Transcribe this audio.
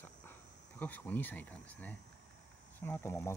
高房お兄さんいたんですね。その後も。